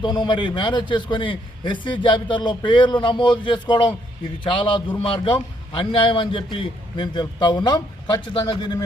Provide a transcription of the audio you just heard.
మరి మేనేజ్ చేసుకొని ఎస్సీ జాబితాలో పేర్లు నమోదు చేసుకోవడం ఇది చాలా దుర్మార్గం, అన్యాయం అని చెప్పి మేము తెలుపుతా ఉన్నాం. ఖచ్చితంగా దీన్ని.